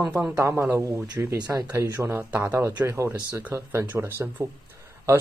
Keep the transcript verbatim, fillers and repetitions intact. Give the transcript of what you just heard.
双方打满了五局比赛，可以说呢，打到了最后的时刻，分出了胜负。而。